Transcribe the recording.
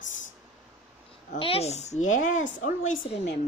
Okay. S. Yes, always remember.